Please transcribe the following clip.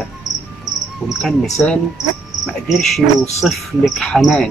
وإن كان لساني ما قدرش يوصف لك حناني.